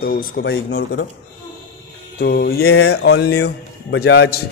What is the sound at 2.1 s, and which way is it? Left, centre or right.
A man's voice, left.